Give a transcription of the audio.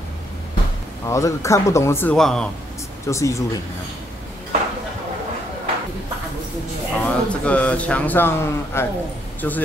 好，这个看不懂的字画哦，就是艺术品。好，这个墙上哎，就是。